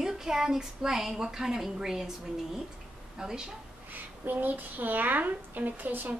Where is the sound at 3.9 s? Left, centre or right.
Right.